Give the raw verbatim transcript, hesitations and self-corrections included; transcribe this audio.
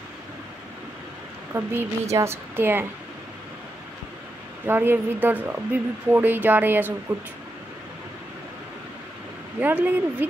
कभी भी जा सकते हैं यार। ये विदर अभी भी फोड़े ही जा रहे हैं सब कुछ यार, लेकिन।